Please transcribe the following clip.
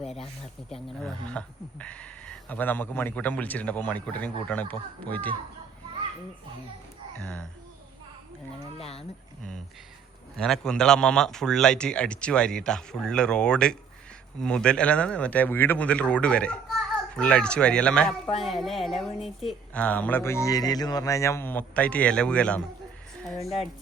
വരാൻ പറഞ്ഞിട്ട് അങ്ങനെ വന്നു. അപ്പോൾ നമുക്ക് മണിക്കുട്ടൻ വിളിച്ചിട്ടുണ്ട്. അപ്പോൾ മണിക്കുട്ടനെയും കൂട്ടണം ഇപ്പോൾ പോയിട്ട്. ആ. അങ്ങനെല്ലാം. അങ്ങനെ കുന്തള അമ്മമ്മ ഫുള്ളായിട്ട് അടിച്ചു വാരിട്ടാ. ഫുള്ള് റോഡ് മുതൽ, അല്ല എന്താണ് മറ്റേ വീട് മുതൽ റോഡ് വരെ ഫുള്ള് അടിച്ചു വാരി അല്ലേ? അപ്പ ഇല ഇല വീണിട്ട്. ആ, നമ്മളിപ്പോൾ ഈ ഏരിയയിൽ എന്ന് പറഞ്ഞു കഴിഞ്ഞാൽ മൊത്തമായിട്ട് ഇല വീകലാണ്. അതുകൊണ്ട്.